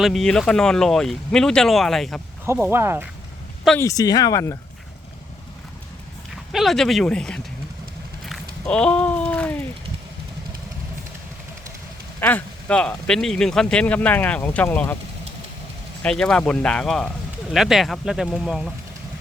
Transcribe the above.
รมีแล้วก็นอนรออีก ไม่รู้จะรออะไรครับ เขาบอกว่า ต้องอีก4-5 วันนะ แล้วเราจะไปอยู่ไหนกัน โอ้ย อ่ะก็เป็นอีกหนึ่งคอนเทนต์ครับหน้างานของช่องเราครับ ใครจะว่าบ่นด่าก็แล้วแต่ครับ แล้วแต่มุมมองเนาะ